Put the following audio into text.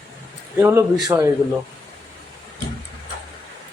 এ হলো বিষয় এগুলো।